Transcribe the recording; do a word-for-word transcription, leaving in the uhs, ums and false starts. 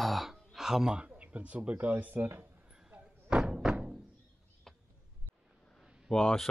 Ah, Hammer. Ich bin so begeistert. Wow,